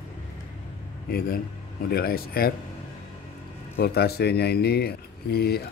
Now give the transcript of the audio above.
Ya kan, model ASR. Voltasenya ini.